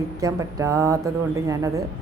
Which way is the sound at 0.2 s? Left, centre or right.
Centre.